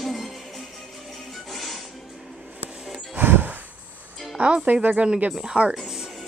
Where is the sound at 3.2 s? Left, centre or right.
Right.